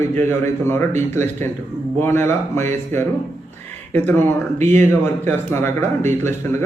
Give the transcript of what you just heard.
ఉద్యోగి ఎవరైతే ఉన్నారో డిజిటల్ అసిస్టెంట్ బోనెల మహేష్ గారు, ఇతను డిఏగా వర్క్ చేస్తున్నారు అక్కడ డిజిటల్ అసిస్టెంట్గా.